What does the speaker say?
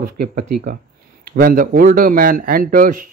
उसके पति का। When the older man enters,